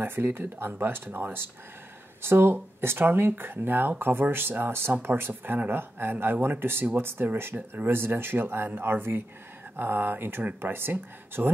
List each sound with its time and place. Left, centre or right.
0.0 s speech: right
6.3 s speech: right
6.6 s speech: right